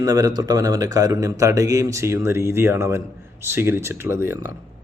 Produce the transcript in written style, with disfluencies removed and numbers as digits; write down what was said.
തൊട്ടവൻ അവന്റെ കാരുണ്യം തടയുകയും ചെയ്യുന്ന രീതിയാണ് അവൻ സ്വീകരിച്ചിട്ടുള്ളത് എന്നാണ്.